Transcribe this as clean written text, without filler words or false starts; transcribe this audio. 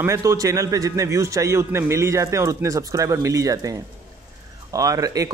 हमें तो चैनल पे जितने व्यूज़ चाहिए उतने मिल ही जाते हैं और उतने सब्सक्राइबर मिल ही जाते हैं। और एक